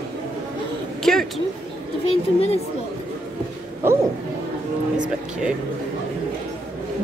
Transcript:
Cute. The Phantom Menace book. Oh, he's a bit cute.